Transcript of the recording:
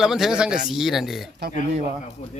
แล้วมันถึงสังกะสีนั่นเด้ ทางคุณมีบ่